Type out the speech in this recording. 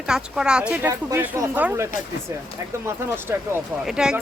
কাজ করা আছে, এটা খুবই সুন্দর। থাকতেছে, একদম মাথা নষ্ট একটা অফার। এটা।